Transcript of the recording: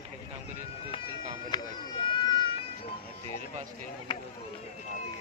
काम करे तो उसके काम वाली बाई। तेरे पास तेरी मम्मी पास बोल।